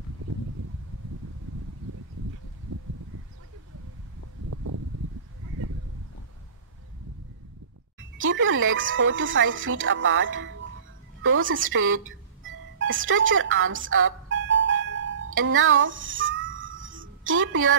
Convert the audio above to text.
Keep your legs 4 to 5 feet apart, toes straight, stretch your arms up, and now keep your